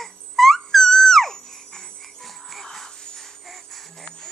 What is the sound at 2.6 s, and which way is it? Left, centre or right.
Music, centre.